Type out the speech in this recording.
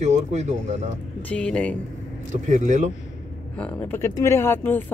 और कोई दूंगा ना? जी नहीं। तो फिर ले लो। हाँ, मैं पकड़ती, मेरे हाथ में।